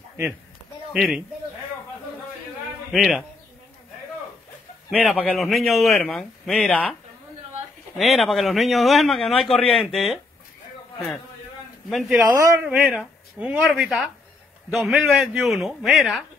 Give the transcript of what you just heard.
Mira, miren. Mira. Mira, para que los niños duerman. Mira. Mira, para que los niños duerman, que no hay corriente. Ventilador, mira. Un órbita 2021, mira.